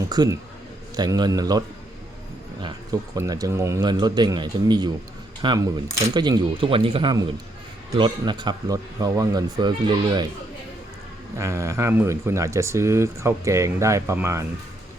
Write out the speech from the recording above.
ขึ้น แต่เงินลด ทุกคนอาจจะงงเงินลดได้ไง ฉันมีอยู่50,000ฉันก็ยังอยู่ทุกวันนี้ก็50,000ลดนะครับลดเพราะว่าเงินเฟ้อขึ้นเรื่อยๆ50,000คุณอาจจะซื้อข้าวแกงได้ประมาณ